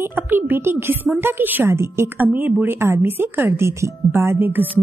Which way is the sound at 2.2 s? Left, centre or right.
Right.